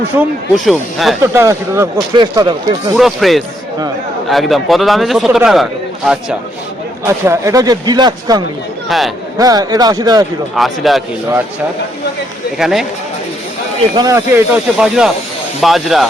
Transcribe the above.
কুসুম। কুসুম, হ্যাঁ। 70 টাকা কিলো। দেখো ফ্রেশটা, দেখো ফ্রেশ। পুরো ফ্রেশ। হ্যাঁ। একদম। কত দাম আছে? 70 টাকা। আচ্ছা। আচ্ছা, এটা হচ্ছে ডিলাক্স কাংড়ি। হ্যাঁ, এটা 80 টাকা কিলো। 80 টাকা কিলো। আচ্ছা, এখানে? এখানে আছে, এটা হচ্ছে বাজরা। বাজরা।